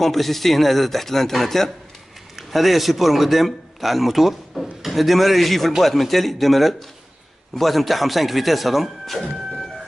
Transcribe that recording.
Pompe assistée هنا تحت l'alternateur. هذا support من قدام تاع ال moteur. ال démarreur يجي في ال boîte من تالي، démarreur ال boîte نتاعهم 5 vitesses هذم.